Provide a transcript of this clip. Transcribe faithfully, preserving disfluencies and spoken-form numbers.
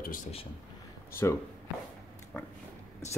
Station. So.